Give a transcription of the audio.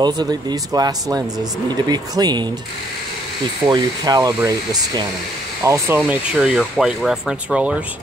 These glass lenses need to be cleaned before you calibrate the scanner. Also, make sure your white reference rollers.